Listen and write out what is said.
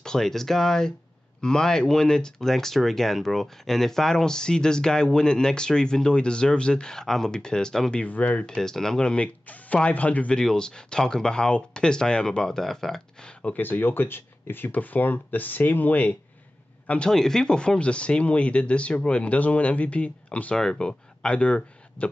Play. This guy might win it next year again, bro. And if I don't see this guy win it next year, even though he deserves it, I'm gonna be pissed. I'm gonna be very pissed. And I'm gonna make 500 videos talking about how pissed I am about that fact. Okay, so Jokic, if you perform the same way, I'm telling you, if he performs the same way he did this year, bro, and doesn't win MVP, I'm sorry, bro. Either the